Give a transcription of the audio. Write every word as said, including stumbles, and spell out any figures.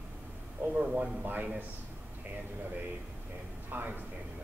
over one minus tangent of A and times tangent.